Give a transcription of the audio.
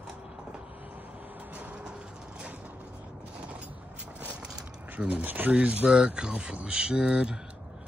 Trim these trees back off of the shed.